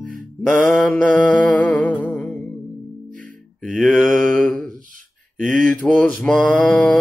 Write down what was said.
Na na. Yes, it was my.